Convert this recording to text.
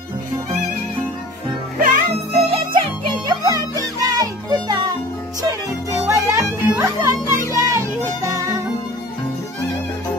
Qamsi yachanki ñuqa vidaykuta, chiripi wayrapi waqanallayta.